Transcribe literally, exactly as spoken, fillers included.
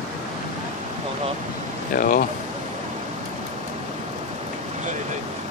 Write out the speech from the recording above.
Joo.